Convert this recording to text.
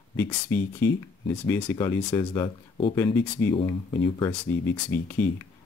Bixby key. This basically says that open Bixby Home when you press the Bixby key.